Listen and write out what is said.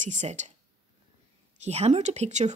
He said. He hammered a picture.